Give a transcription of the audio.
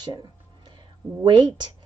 Wait.